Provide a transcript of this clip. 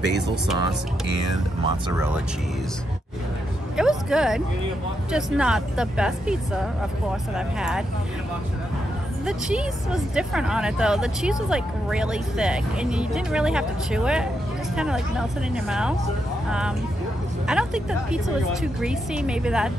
Basil sauce and mozzarella cheese. It was good, just not the best pizza, of course, that I've had. The cheese was different on it though. The cheese was like really thick and you didn't really have to chew it. It just kind of like melted in your mouth. I don't think the pizza was too greasy. Maybe that